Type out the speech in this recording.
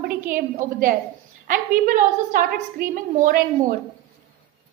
Came over there, and people also started screaming more and more.